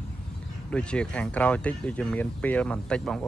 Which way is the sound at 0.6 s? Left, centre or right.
Centre.